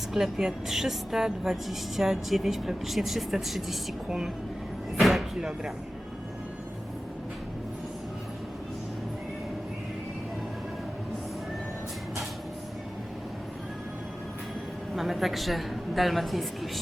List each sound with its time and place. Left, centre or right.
0.1 s a woman's voice: centre
4.9 s door: centre
14.9 s a woman's voice: centre